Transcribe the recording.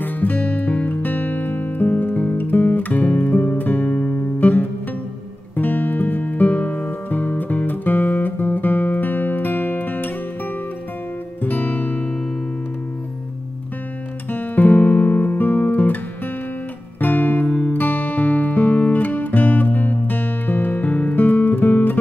(no speech)